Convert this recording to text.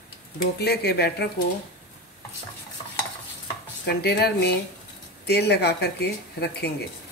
ढोकले के बैटर को कंटेनर में तेल लगा करके रखेंगे।